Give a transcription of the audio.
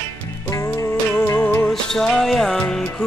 Oh sayangku.